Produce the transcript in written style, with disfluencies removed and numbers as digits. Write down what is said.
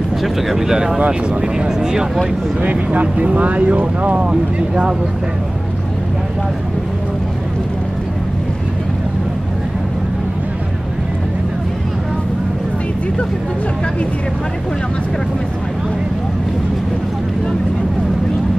Certo che abitare qua secondo me. Io poi De Maio no, litigavo sempre. Stai zitto che tu cercavi di rappare con la maschera come sai.